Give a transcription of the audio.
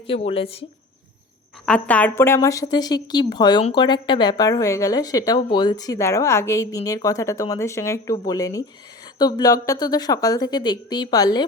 বলেছি। আর তারপরে আমার সাথে সে কি ভয়ঙ্কর একটা ব্যাপার হয়ে গেল সেটাও বলছি, দাঁড়াও আগে এই দিনের কথাটা তোমাদের সঙ্গে একটু বলে নিই। তো ব্লগটা তো সকাল থেকে দেখতেই পারলে।